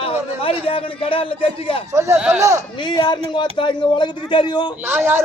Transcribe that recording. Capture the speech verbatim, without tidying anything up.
அந்த மாதிரி கேட்கணும், கடால தெரிஞ்சுக்க. சொல்லு சொல்லு. நீ யாருன்னு கோத்தா இங்க உலகத்துக்கு தெரியும். நான் யாரு?